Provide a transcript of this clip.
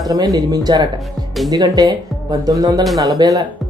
మాత్రమే నిర్మించారట. ఎందుకంటే 1940ల